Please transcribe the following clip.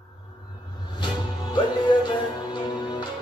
Ballia.